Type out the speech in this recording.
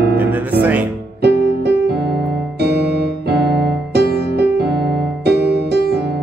And then the same.